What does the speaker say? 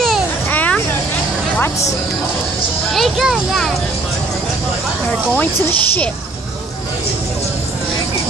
And what? We're going to the ship.